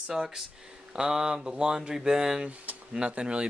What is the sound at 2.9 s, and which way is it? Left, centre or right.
Speech, right.